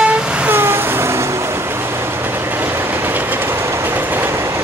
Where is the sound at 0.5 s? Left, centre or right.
Right.